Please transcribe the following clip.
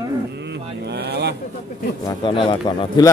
Ngalah. Lakono lakono.